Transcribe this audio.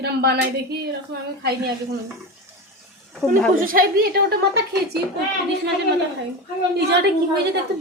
এরকম বানাই দেখি, এরকম আমি খাইনি আগে কোনো। মানে খুব ভালো। কচু শাক দিয়ে এটা ওটা মাথা খেয়েছি, ইলিশ মাছের মাথা খাই। এই জায়গাটা কি হয়েছে দেখতে।